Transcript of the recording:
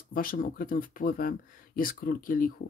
Waszym ukrytym wpływem jest król kielichów.